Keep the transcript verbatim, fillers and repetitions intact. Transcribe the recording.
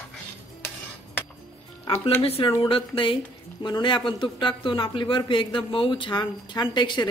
आपलं मिश्रण उडत नाही म्हणूनही आपण तूप टाकतो आणि आपली बर्फी एकदम मऊ छान छान टेक्स्चर.